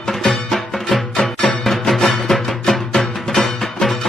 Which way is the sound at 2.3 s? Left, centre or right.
Centre.